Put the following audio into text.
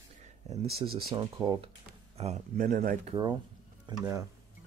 And this is a song called Mennonite Girl. And